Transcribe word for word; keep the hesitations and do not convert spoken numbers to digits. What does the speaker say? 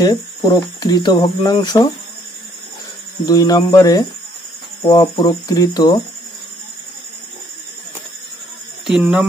প্রকৃত ভগ্নাংশ, দুই নম্বরে অপ্রকৃত, তিন নম্বর।